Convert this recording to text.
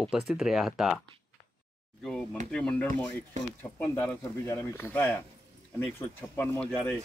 ઉપસ્થિત રહ્યા હતા. જો મંત્રીમંડળમાં 156 ધારાસભ્ય જ્યારે અમે ચૂંટાયા અને 156માં જ્યારે